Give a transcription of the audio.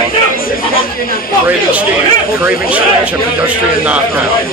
Craving Strange and Pedestrian Knockout.